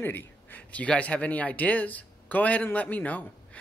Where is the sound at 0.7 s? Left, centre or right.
Left.